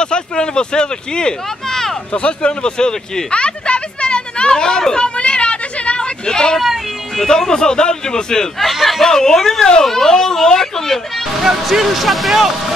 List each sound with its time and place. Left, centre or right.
0.0 s speech: left
3.3 s a sound: left
6.2 s speech: left
8.7 s a sound: centre
9.0 s speech: centre
11.7 s speech: centre